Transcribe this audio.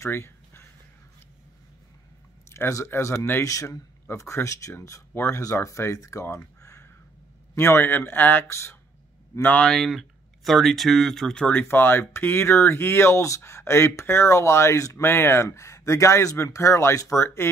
As a nation of Christians, where has our faith gone? You know, in Acts 9:32 through 35, Peter heals a paralyzed man. The guy has been paralyzed for